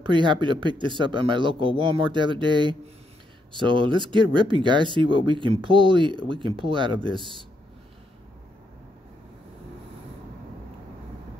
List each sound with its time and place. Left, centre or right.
0.0 s speech: right